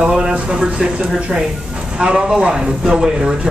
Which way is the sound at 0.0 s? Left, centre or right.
Centre.